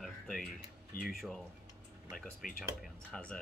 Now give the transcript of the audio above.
Of the usual LEGO Speed Champions has a